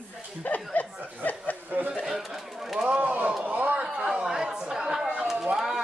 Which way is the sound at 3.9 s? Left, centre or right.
Right.